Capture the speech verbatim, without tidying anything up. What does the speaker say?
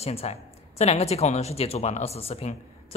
线材。这两个接口呢是接主板的二十四 pin。这。